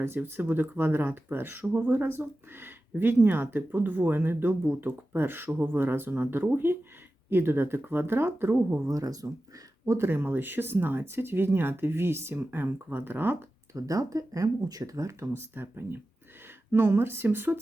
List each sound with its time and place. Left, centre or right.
0.0 s speech: right
8.9 s speech: right
9.8 s speech: right
10.1 s speech: right
13.7 s speech: right